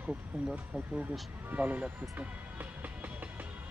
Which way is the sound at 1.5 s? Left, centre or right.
Right.